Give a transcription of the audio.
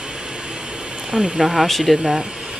I don't even know how she did that.